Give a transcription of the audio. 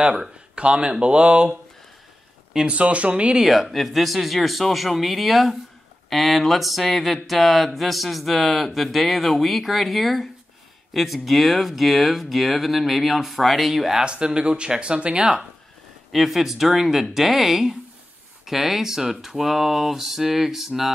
Comment below. In social media, if this is your social media, and let's say that this is the day of the week right here, it's give, give, give, and then maybe on Friday you ask them to go check something out. If it's during the day, okay, so 12, 6, 9.